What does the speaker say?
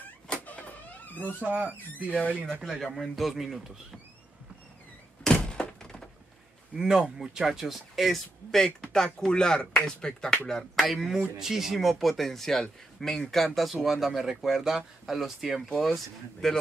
Rosa, dile a Belinda que la llamo en 2 minutos. No, muchachos, espectacular, espectacular. Hay muchísimo potencial. Me encanta su banda, me recuerda a los tiempos de los